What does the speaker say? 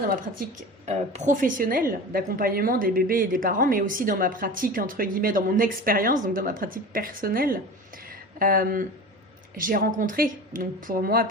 Dans ma pratique professionnelle d'accompagnement des bébés et des parents, mais aussi dans ma pratique, entre guillemets, dans mon expérience, donc dans ma pratique personnelle, j'ai rencontré, donc pour moi,